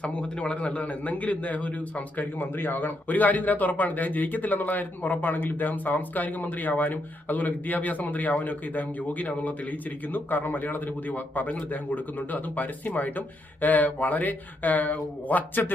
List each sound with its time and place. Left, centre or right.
0.0 s a man's voice: left